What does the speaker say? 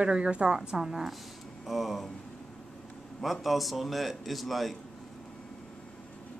What are your thoughts on that? My thoughts on that is like,